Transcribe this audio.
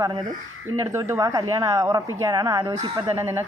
പറഞ്ഞത് ഇന്നടത്തോട്ട് വാ, കല്യാണം ഉറപ്പിക്കാനാണ് ആലോചിച്ച് ഇപ്പം തന്നെ നിന്നെ.